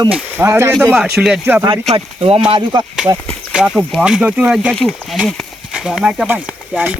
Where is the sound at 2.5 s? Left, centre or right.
Right.